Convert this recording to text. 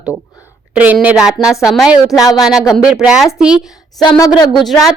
હતો. ટ્રેનને રાતના સમયે ઉથલાવવાના ગંભીર પ્રયાસથી સમગ્ર ગુજરાત.